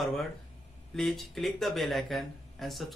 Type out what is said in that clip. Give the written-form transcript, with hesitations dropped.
Forward, please click the bell icon and subscribe.